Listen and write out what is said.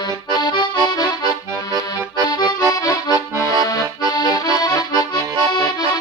(no speech)